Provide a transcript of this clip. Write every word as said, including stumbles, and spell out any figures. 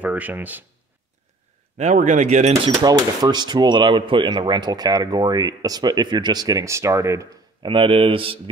Versions. Now we're gonna get into probably the first tool that I would put in the rental category, if you're just getting started, and that is